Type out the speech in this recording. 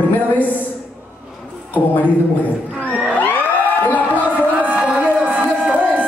Primera vez como marido y mujer. El aplauso, damas y caballeros, y esto es.